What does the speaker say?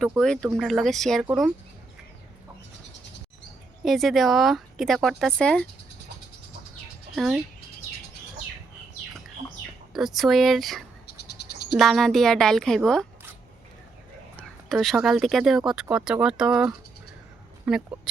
টুকুই তোমরা লগে শেয়ার করুম। এই যে দেহ কিতা করতেছে, তো সইয়ের দানা দিয়া ডাইল খাইব। তো সকাল থেকে দেহ কত কত কত মানে।